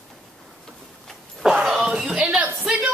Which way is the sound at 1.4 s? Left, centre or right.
Centre.